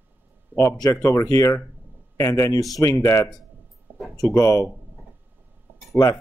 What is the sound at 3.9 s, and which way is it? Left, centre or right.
Music, right.